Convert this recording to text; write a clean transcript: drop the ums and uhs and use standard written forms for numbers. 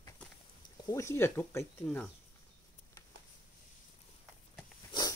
コーヒーがどっか行ってんな。